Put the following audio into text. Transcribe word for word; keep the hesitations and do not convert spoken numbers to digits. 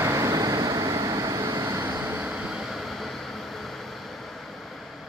(no speech)